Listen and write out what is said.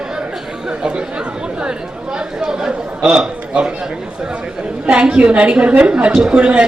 Thank you நடிகர்கள் மற்றும் குழுவினர்.